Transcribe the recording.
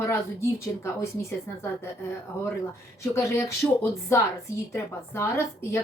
Разу дівчинка ось місяць назад говорила, що каже, якщо от зараз їй треба зараз,